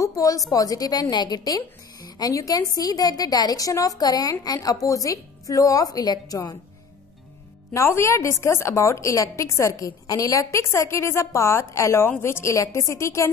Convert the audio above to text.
Poles, positive and negative, and you can see that the direction of current and opposite flow of electron. Now we are discuss about electric circuit. An electric circuit is a path along which electricity can